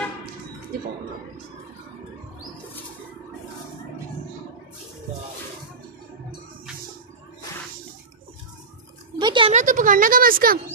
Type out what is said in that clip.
भाई कैमरा तो पकड़ना कम अज कम।